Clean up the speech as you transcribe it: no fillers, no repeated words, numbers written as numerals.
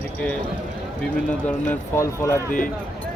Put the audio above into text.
থেকে বিভিন্ন ধরনের ফল ফলাদি।